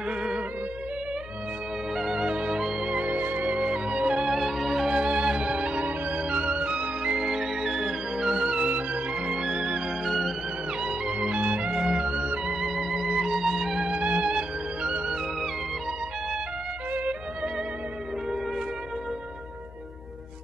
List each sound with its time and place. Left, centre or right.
2.0 s music: centre
2.2 s music: centre
3.0 s music: right
4.3 s music: centre
10.0 s music: centre
10.8 s music: centre
12.7 s music: centre
13.8 s music: right
16.9 s music: right